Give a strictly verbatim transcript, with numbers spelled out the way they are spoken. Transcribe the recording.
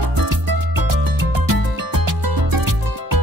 (no speech)